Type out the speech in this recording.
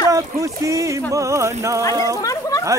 खुसी मनाऊ।